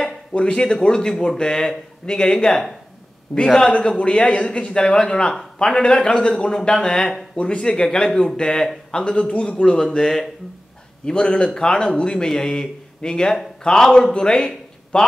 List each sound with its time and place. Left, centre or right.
0.3 s a man's voice: centre
5.3 s a man's voice: centre
5.7 s a man's voice: centre
7.3 s speech: left
7.6 s a man's voice: centre
9.8 s a man's voice: centre
11.1 s a man's voice: centre